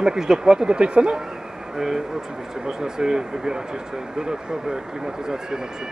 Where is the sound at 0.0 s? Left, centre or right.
Right.